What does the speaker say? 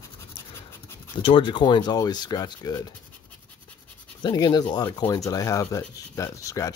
The Georgia coins always scratch good. But then again, there's a lot of coins that I have that scratch.